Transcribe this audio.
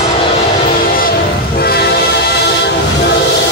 (no speech)